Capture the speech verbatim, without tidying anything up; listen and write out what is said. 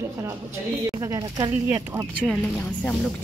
ख़राब हो चुकी है वगैरह कर लिया। तो अब जो है ना यहाँ से हम लोग।